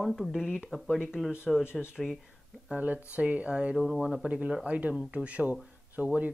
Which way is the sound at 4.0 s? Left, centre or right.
Centre.